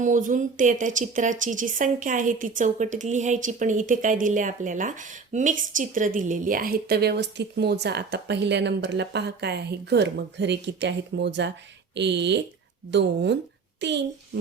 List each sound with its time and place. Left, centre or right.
0.0 s a woman's voice: right